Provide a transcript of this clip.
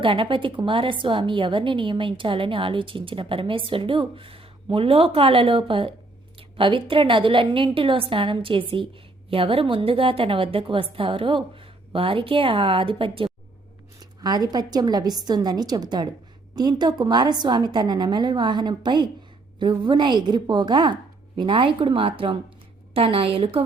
గణపతి కుమారస్వామి ఎవరిని నియమించాలని ఆలోచించిన పరమేశ్వరుడు ముల్లోకాలలో పవిత్ర నదులన్నింటిలో స్నానం చేసి ఎవరు ముందుగా తన వద్దకు వస్తారో వారికే ఆ ఆధిపత్యం లభిస్తుందని చెబుతాడు. దీంతో కుమారస్వామి తన నెమలి వాహనంపై రువ్వున ఎగిరిపోగా వినాయకుడు మాత్రం తన ఎలుక.